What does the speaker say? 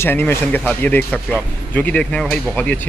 Animation के साथ, ये देख सकते हो आप, जो कि देखने में भाई बहुत ही अच्छी।